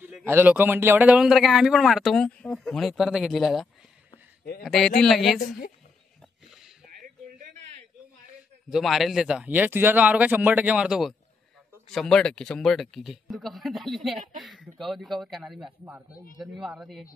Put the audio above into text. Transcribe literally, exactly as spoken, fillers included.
आता लोक म्हणतील एवढ्या जवळून तर काय आम्ही पण मारतो, म्हणून इथपर्यंत घेतलेली. आता आता येतील लगेच. जो मारेल त्याचा यश. तुझ्यावर मारू का? शंभर टक्के मारतो बघ, शंभर टक्के, शंभर टक्के. घे. दुखापत झालेली आहे, दुखावत दुखावत काय नाही, मी असं मारतोय. जर मी मारला तर यश.